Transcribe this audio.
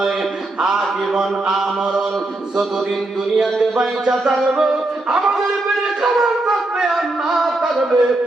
আজীবন আমরণ যতদিন দুনিয়াতে বাইচা থাকবো, আমাদের পেটে খাবার থাকবে আর না থাকবে।